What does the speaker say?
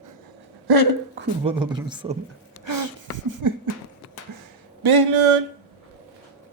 Kurban olurum sana. Behlül.